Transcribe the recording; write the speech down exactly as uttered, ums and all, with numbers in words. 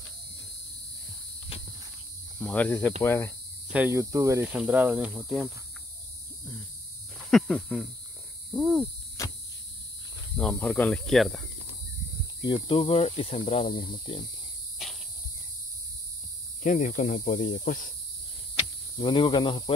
Vamos a ver si se puede ser youtuber y sembrar al mismo tiempo. Uh. No, mejor con la izquierda. Youtuber y sembrar al mismo tiempo. ¿Quién dijo que no se podía? Pues, lo único que no se puede.